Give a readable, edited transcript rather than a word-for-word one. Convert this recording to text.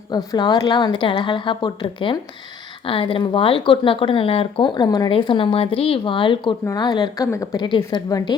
ஃப்ளார்லாம் வந்துட்டு அழகழகாக போட்டிருக்கு. இது நம்ம வால் கொட்டினா கூட நல்லாயிருக்கும். நம்ம முன்னாடியே சொன்ன மாதிரி வால் கொட்டினோன்னா அதில் இருக்க மிகப்பெரிய டிஸ்அட்வான்டேஜ்.